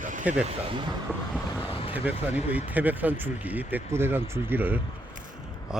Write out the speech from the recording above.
태백산, 태백산이고 이 태백산 줄기, 백두대간 줄기를.